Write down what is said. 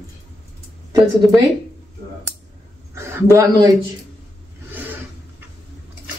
Tá tudo bem? Tá. Boa noite.